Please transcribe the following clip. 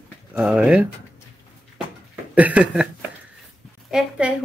A ver. Este es